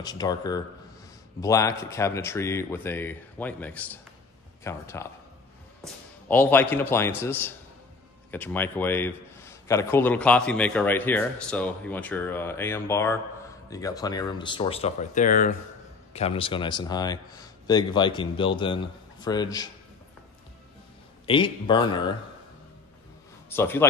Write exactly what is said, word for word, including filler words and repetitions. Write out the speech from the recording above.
Much darker black cabinetry with a white mixed countertop. All Viking appliances. Got your microwave. Got a cool little coffee maker right here. So you want your, uh, A M bar, you got plenty of room to store stuff right there. Cabinets go nice and high. Big Viking built-in fridge. Eight burner. So if you like